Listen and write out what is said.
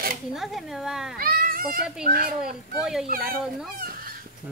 Si no se me va a cocer primero el pollo y el arroz, ¿no?